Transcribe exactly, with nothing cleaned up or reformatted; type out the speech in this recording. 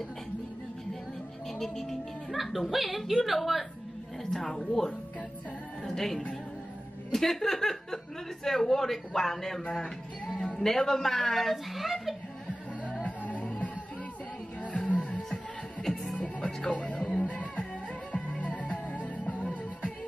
Not the wind. You know what? That's not water. That's dangerous. Look at said water. Wow, never mind. Never mind. What's happening? It's so much going on.